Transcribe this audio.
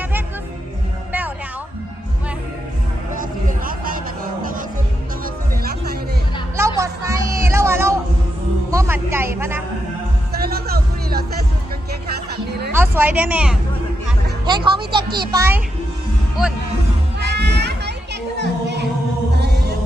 เพชรคือแป้วแถว เราใส่แบบนี้ต้องเอาสุดเดรับใส่ดิ เราบดใส่เราว่าเราบ่มั่นใจพะนะ ใส่รองเท้าคู่นี้เราใส่สุดกางเกงขาสั้นนี่เลย เอาสวยได้แม่เห็นของพี่แจ็คกี้ไปอุ่น